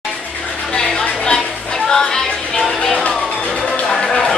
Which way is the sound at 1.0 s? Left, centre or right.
Left.